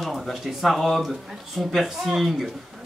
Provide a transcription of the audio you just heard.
Elle va acheter sa robe, son piercing.